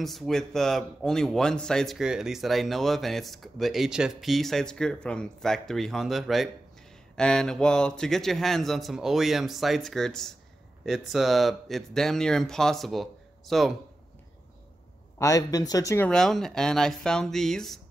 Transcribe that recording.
With only one side skirt, at least that I know of, and it's the HFP side skirt from factory Honda, right? And well, to get your hands on some OEM side skirts, it's damn near impossible. So I've been searching around and I found these.